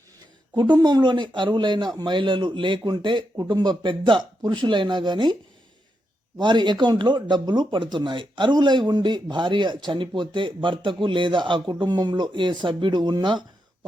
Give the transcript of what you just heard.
కుటుంబంలోని అర్హులైన మహిళలు లేకుంటే కుటుంబ పెద్ద పురుషులైనా కానీ వారి అకౌంట్లో డబ్బులు పడుతున్నాయి. అర్హులై ఉండి భార్య చనిపోతే భర్తకు లేదా ఆ కుటుంబంలో ఏ సభ్యుడు ఉన్నా.